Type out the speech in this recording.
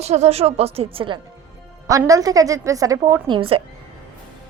সদস্য উপস্থিত ছিলেন। অন্ডাল থেকে জিত পেশা রিপোর্ট নিউজে।